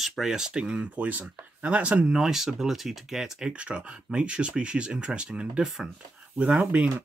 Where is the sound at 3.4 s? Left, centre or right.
Right.